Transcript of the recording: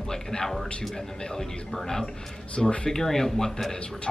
Like an hour or two, and then the LEDs burn out. So we're figuring out what that is. We're